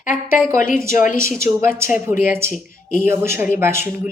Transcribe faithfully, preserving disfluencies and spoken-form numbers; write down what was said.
একটায় কলের জল এসে চৌবাচ্চায় ভরে আছে। এই অবসরে বাসনগুলি।